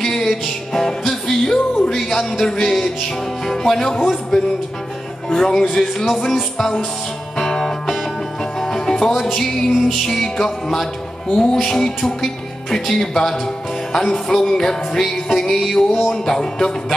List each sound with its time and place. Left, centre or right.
0.0 s music: centre
7.3 s music: centre